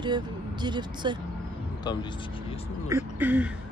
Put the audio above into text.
Деревце. Там листики есть немножко.